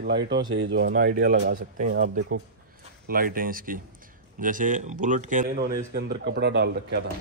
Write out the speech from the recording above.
लाइटों से ही जो है ना आइडिया लगा सकते हैं आप। देखो लाइटें इसकी, जैसे बुलेट के इन्होंने इसके अंदर कपड़ा डाल रखा था।